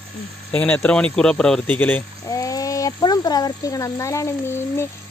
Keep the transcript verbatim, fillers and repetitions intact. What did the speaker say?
എങ്ങനെ എത്ര മണിക്കൂറാണ് പ്രവർത്തിക്കല്? എപ്പോഴും പ്രവർത്തിക്കണം, എന്നാലാണ് മീനിന്.